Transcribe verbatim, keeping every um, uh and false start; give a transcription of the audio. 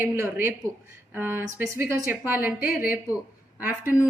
టైంలో రేపు స్పెసిఫిక్గా చెప్పాలంటే రేపు ఆఫ్టర్నూన్.